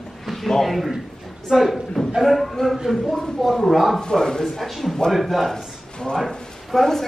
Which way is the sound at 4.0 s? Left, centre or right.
Left.